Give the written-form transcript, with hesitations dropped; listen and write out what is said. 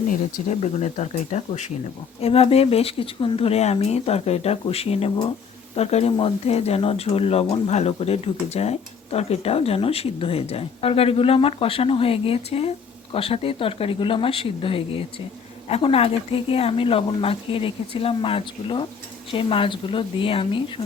নেড়ে চেড়ে বেগুনের তরকারিটা কষিয়ে নেব। এভাবে বেশ কিছুক্ষণ ধরে আমি তরকারিটা কষিয়ে নেব। তরকারির মধ্যে যেন ঝোল লবণ ভালো করে ঢুকে যায়, তরকারিটাও যেন সিদ্ধ হয়ে যায়। তরকারিগুলো আমার কষানো হয়ে গিয়েছে, কষাতেই তরকারিগুলো আমার সিদ্ধ হয়ে গিয়েছে। এখন আগে থেকে আমি লবণ মাখিয়ে রেখেছিলাম মাছগুলো, সেই মাছগুলো দিয়ে আমি